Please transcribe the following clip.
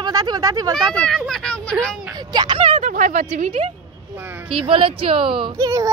তাড়াতাড়ি বল, তাড়াতাড়ি বল, তাড়াতাড়ি। কেন এত ভয় পাচ্ছে মিটি? কি বলেছো?